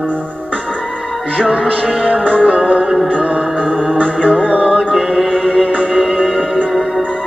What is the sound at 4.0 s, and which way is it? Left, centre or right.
Music, left.